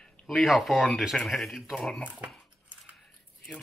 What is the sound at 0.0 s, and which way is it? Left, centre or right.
Speech, centre.